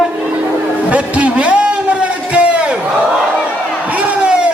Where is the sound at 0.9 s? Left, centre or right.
Centre.